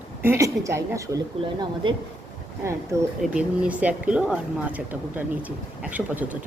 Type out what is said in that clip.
যাই না, শরীরে কুলায় না আমাদের। হ্যাঁ, তো এই বেগুন নিয়েছি 1 কিলো আর মাছ একটা গোটা নিয়েছি 175।